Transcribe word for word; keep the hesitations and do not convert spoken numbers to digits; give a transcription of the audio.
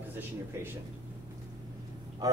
Position your patient. All